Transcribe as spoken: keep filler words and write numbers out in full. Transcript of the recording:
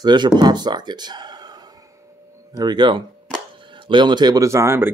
So there's your PopSocket. There we go. Lay on the table design, but